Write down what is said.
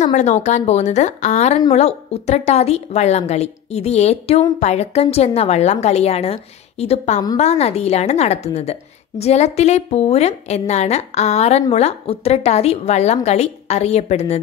നമ്മൾ നോക്കാൻ പോകുന്നത് ആറന്മുള ഉത്രട്ടാതി വള്ളംകളി. ഇത് ഏറ്റവും പഴക്കം ചെന്ന വള്ളം കളിയാണ്. ഇത് പമ്പാ നദിയിലാണ് നടത്തുന്നത്. ജലത്തിലെ പൂരം എന്നാണ് ആറന്മുള ഉത്രട്ടാതി വള്ളം കളി അറിയപ്പെടുന്നത്.